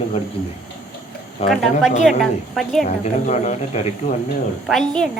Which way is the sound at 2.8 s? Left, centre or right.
Left.